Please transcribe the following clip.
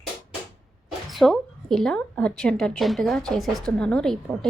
So ఇలా అర్జెంటుగా చేసేస్తున్నాను రీపోటింగ్.